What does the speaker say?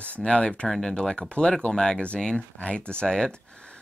Now they've turned into like a political magazine. I hate to say it.